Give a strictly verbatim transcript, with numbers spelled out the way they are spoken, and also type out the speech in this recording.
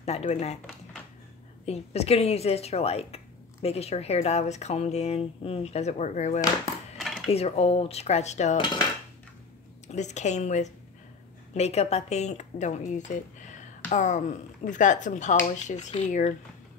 Not doing that. I was gonna use this for like making sure hair dye was combed in. Mm, doesn't work very well. These are old, scratched up. This came with makeup, I think. Don't use it. Um, we've got some polishes here.